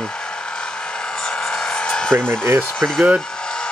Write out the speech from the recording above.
Frame rate is pretty good.